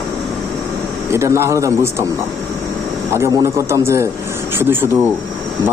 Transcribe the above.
এটা না হলে তো আমি বুঝতাম না। আগে মনে করতাম যে শুধু শুধু।